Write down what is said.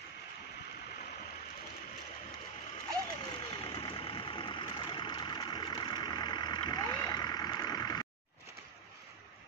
(no speech)